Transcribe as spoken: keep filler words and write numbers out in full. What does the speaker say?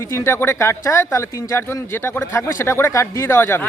দুই তিনটা করে কার্ড চায়, তাহলে তিন চারজন যেটা করে থাকবে সেটা করে কার্ড দিয়ে দেওয়া যাবে।